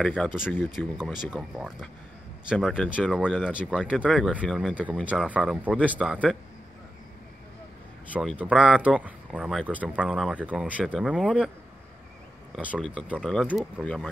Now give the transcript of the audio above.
Caricato su YouTube come si comporta. Sembra che il cielo voglia darci qualche tregua e finalmente cominciare a fare un po' d'estate. Solito prato, oramai questo è un panorama che conoscete a memoria. La solita torre laggiù, proviamo.